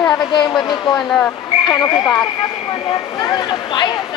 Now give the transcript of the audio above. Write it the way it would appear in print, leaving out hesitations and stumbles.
Have a game with Miko in the penalty box.